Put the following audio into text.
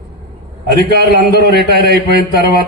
అధికారులు అందరూ రిటైర్ అయిపోయిన తర్వాత.